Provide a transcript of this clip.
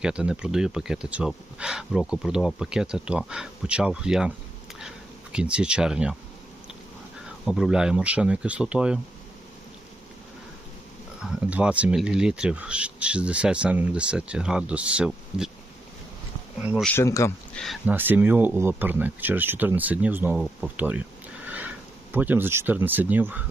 Пакети не продаю пакети цього року, продавав пакети, то почав я в кінці червня. Обробляю мурашиною кислотою. 20 мл, 60-70 градусів моршинка на сім'ю у вапарник. Через 14 днів знову повторюю. Потім за 14 днів.